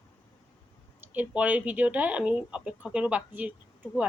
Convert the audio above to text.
এর পরের ভিডিওটায় আমি অপেক্ষকেরও বাকি যেটুকু।